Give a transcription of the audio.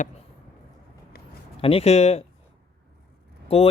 อันนี้คือ โก